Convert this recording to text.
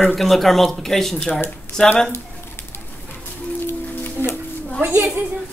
We can look our multiplication chart. 7? No. Oh, yes.